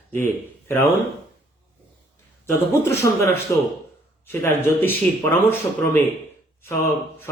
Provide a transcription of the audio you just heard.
যে ফেরাউন যত পুত্র সন্তান আসতো সে তার জ্যোতিষীর পরামর্শক্রমে সব।